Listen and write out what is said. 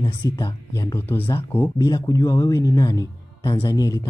Sita ya ndoto zako bila kujua wewe ni nani. Tanzania.